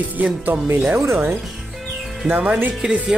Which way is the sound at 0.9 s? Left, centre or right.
Right.